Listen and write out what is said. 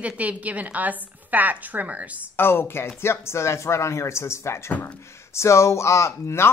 That they've given us fat trimmers. Oh, okay. Yep. So that's right on here. It says fat trimmer. So not